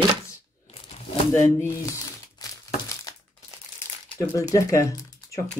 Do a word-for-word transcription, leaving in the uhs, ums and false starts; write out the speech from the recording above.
And then these double-decker chocolate.